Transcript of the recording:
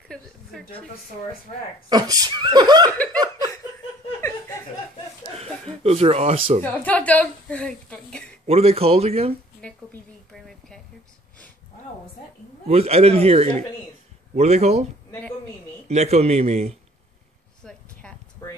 She's a Derposaurus Rex. Those are awesome. Dog, dog, dog. What are they called again? Nekomimi Brainwave cat ears. Wow, was that English? I didn't hear any. Japanese. What are they called? Nekomimi. Nekomimi. It's like cat.